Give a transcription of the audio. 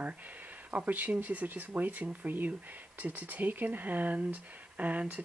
Opportunities are just waiting for you to take in hand and to